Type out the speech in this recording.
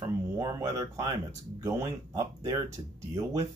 From warm weather climates going up there to deal with.